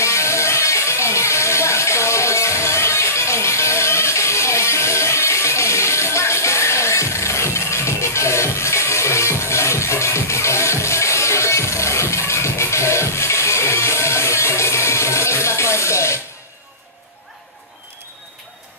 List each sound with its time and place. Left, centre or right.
0.0 s music: left